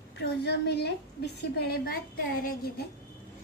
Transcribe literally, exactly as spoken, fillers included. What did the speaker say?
Proso millet bisibelebath ತಯಾರಾಗಿದೆ.